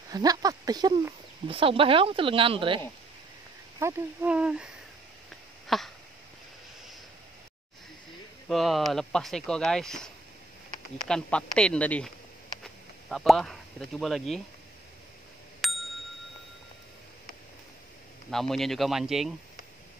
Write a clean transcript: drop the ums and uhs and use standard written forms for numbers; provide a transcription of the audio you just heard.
Anak patin. Besar bah ya macam lengan tu. Aduh. Hah. Wah, lepas ekor guys. Ikan patin tadi. Tak apa, kita cuba lagi. Namanya juga mancing.